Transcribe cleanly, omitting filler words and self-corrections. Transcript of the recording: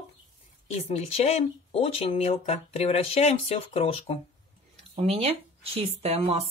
Измельчаем очень мелко, превращаем все в крошку. У меня чистое масло.